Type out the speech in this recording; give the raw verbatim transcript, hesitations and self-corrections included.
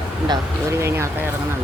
ഉണ്ടോ? ജോലി കഴിഞ്ഞ ആൾക്കാർ ഇറങ്ങുന്നുണ്ട്.